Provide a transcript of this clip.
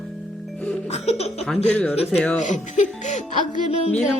반대로 열으세요. 아, 그런데. 미는.